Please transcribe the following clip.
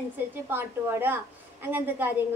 അനുസരിച്ച് പാട്ട് പാടുക, അങ്ങനത്തെ കാര്യങ്ങൾ.